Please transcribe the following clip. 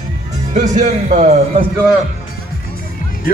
Deuxième Master 1.